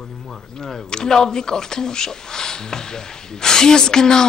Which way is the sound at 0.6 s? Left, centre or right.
Centre.